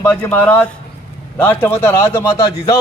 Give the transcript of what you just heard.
Sambhaji Maharaj, Rashtramata Rajmata Jijau.